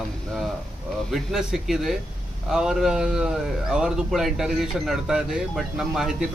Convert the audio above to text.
Witness ಸಿಕ್ಕಿದೆ. ಅವರದು ಕೂಡ ಇಂಟರೋಗೇಷನ್ ನಡ್ತಾ ಇದೆ. ಬಟ್ ನಮ್ಮ ಮಾಹಿತಿ.